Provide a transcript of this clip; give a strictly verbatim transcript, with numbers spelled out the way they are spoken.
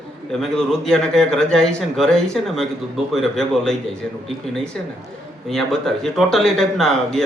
એ મેં કીધું રુદિયાને કંઈક રજા આવી છે ને ઘરે આવી છે ને, મેં કીધું બપોરે ભેગો લઈ જાય છે, એનું ટિફિન હશે ને તો અહીંયા બતાવી છે. ટોટલી ટાઈપના.